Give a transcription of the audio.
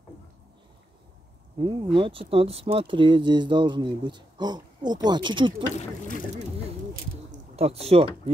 Ну, значит, надо смотреть, здесь должны быть. Опа, чуть-чуть. Так, все.